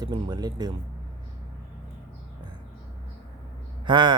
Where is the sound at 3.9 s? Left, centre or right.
Centre.